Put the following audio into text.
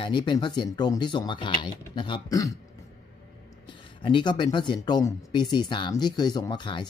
อันนี้เป็นพระเศียรตรงที่ส่งมาขายนะครับ อันนี้ก็เป็นพระเศียรตรงปี 43 ที่เคยส่งมาขาย